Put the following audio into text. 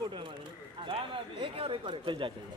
एक और एक और। चल जा चल जा।